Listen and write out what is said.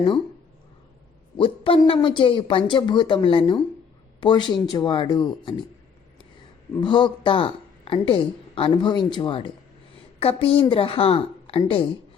ఉత్పన్నము చేయు పంచభూతములను పోషించువాడు అని. భోక్త అంటే అనుభవించువాడు. కపీంద్ర అంటే